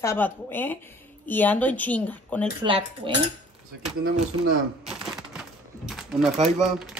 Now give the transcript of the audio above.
Sábado, ¿eh? Y ando en chinga con el flaco, ¿eh? Pues aquí tenemos una jaiba.